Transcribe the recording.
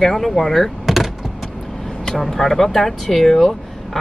Gallon of water. So I'm proud about that too.